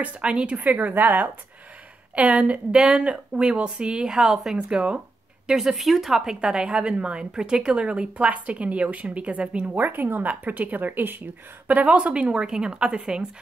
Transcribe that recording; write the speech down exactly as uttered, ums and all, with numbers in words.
First, I need to figure that out, and then we will see how things go. There's a few topics that I have in mind, particularly plastic in the ocean, because I've been working on that particular issue, but I've also been working on other things.